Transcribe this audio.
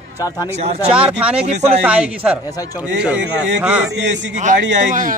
चार थाने की पुलिस आएगी सर। एक PSC की गाड़ी आएगी।